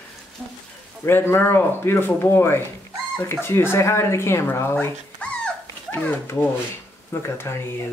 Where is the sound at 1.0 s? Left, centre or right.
Left.